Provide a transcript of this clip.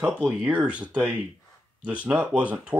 Couple of years that this nut wasn't torqued.